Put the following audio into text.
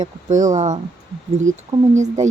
Я купила влітку, мені здається.